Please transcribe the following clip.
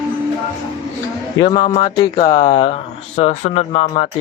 Yun mga kamatik, sa sunod mga kamatik.